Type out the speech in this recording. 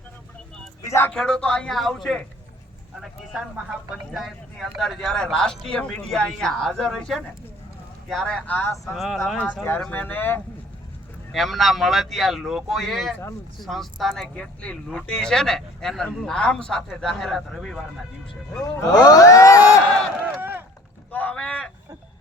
બીજા ખેડૂતો અહીંયા આવશે અને કિસાન મહાપંચાયતની અંદર જ્યારે રાષ્ટ્રીય મીડિયા અહીંયા હાજર હશે ને, ત્યારે આ સંસ્થામાં ચેરમેને, એમના મળતિયા લોકોએ સંસ્થાને કેટલી લૂંટી છે ને, એના નામ સાથે જાહેરાત રવિવારના દિવસે. તો હવે.